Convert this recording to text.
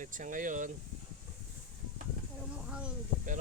Siya ngayon. Pero mukhang hindi. Pero